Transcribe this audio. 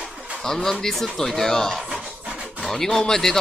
散々ディスっといてよ。何がお前出た。